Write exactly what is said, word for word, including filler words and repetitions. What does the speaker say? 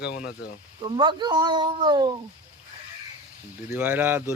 কেমন আছো? তোমরা কেমন আছো? দিদি ভাইরা।